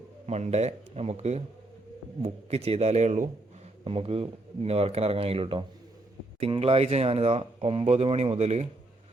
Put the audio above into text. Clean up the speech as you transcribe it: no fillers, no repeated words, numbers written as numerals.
Monday നമുക്ക് book ചെയ്താലേ ഉള്ളൂ നമുക്ക് വർക്കിന് ഇറങ്ങാൻ കഴിയുള്ളൂ കേട്ടോ. തിങ്കളാഴ്ച ഞാനിതാ 9 മണി മുതൽ.